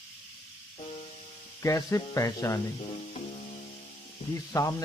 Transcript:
कैसे पहचानें कि सामने।